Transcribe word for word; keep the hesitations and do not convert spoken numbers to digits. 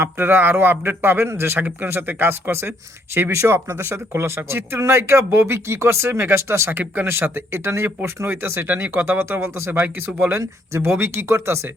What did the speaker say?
আপনারা আরো আপডেট পাবেন যে শাকিব খানের সাথে কাজ করছে, সেই বিষয়েও আপনাদের সাথে খোলাসা করব। চিত্রনায়িকা ববি কি করছে মেগাস্টার শাকিব খানের সাথে, এটা নিয়ে প্রশ্ন হইতেছে, এটা নিয়ে কথাবার্তা বলতেছে। ভাই কিছু বলেন যে ববি কি করতেছে।